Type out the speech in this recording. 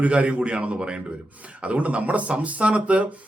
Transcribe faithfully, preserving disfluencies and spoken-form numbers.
ഒരു കാര്യം കൂടിയാണെന്ന് പറയേണ്ടി വരും. അതുകൊണ്ട് നമ്മുടെ സംസ്ഥാനത്ത്